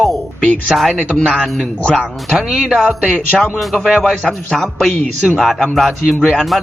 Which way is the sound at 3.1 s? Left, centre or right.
Left.